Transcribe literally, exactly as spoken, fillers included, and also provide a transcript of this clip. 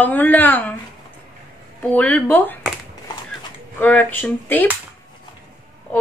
Bango lang. Pulbo. Correction tape.